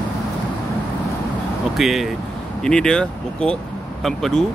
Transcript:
Okey, ini dia pokok hempedu.